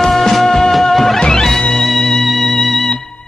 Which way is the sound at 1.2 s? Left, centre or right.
Left.